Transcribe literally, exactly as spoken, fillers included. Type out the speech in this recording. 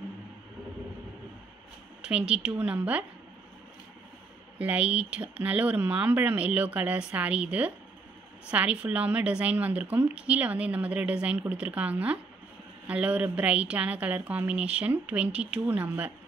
Twenty two number, light நல்ல ஒரு மாம்பழம் yellow colour saree இது. Saree ஃபுல்லாகவுமே டிசைன் வந்திருக்கும். கீழே வந்து இந்த மாதிரி டிசைன் கொடுத்துருக்காங்க. நல்ல ஒரு பிரைட்டான colour combination. Twenty two number.